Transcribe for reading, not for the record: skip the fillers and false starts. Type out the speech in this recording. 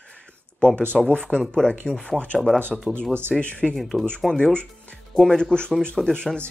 Bom, pessoal, vou ficando por aqui. Um forte abraço a todos vocês. Fiquem todos com Deus. Como é de costume, estou deixando esse